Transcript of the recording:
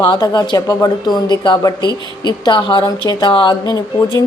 బాధగా చెప్పబడుతుంది. కాబట్టి యుక్తాహారం చేత ఆ అగ్నిని పూజించి.